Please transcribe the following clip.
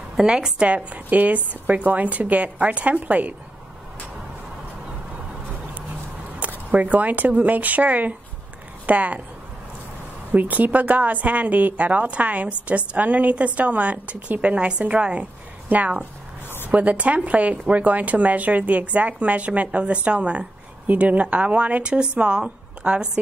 The next step is we're going to get our template. We're going to make sure that we keep a gauze handy at all times, just underneath the stoma, to keep it nice and dry. Now, with the template, we're going to measure the exact measurement of the stoma. You do not want it too small. Obviously,